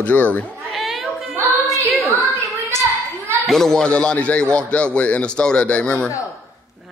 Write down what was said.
Jewelry. Okay. Mommy, They're the ones that Lonnie J walked up with in the store that day, remember?